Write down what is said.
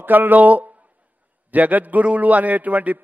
లోకంలో జగద్గురువులు అనేటువంటి